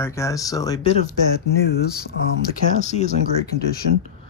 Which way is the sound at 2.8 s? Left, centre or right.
Left.